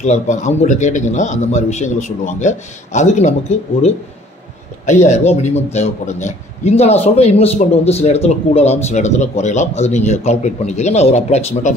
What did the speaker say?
இருப்பாங்க, அவங்கள்ட்ட கேட்டிங்கன்னா அந்த மாதிரி விஷயங்களை சொல்லுவாங்க. அதுக்கு நமக்கு ஒரு 5000 ரூபா மினிமம் தேவைப்படுங்க. இந்த நான் சொல்கிற இன்வெஸ்ட்மெண்ட் வந்து சில இடத்துல கூடலாம், சில இடத்துல குறையலாம். அது நீங்கள் கால்குலேட் பண்ணிக்கோங்க. நான் ஒரு அப்ராக்சிமேட்டாக.